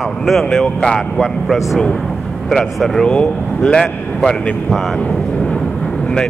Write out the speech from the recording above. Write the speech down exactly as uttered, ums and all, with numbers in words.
เนื่องในโอกาสวันประสูติตรัสรู้และปรินิพพาน ใน